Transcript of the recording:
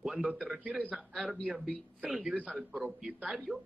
Cuando te refieres a Airbnb, ¿te refieres al propietario?